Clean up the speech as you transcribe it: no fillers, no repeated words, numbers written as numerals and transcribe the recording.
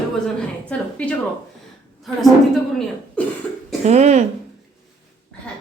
वजन आहे. चलो, पीछे करो थोडंसं, तिथं करून या.